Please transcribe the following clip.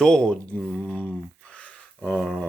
Того.